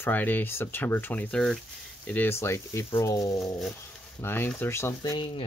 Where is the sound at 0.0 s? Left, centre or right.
Centre.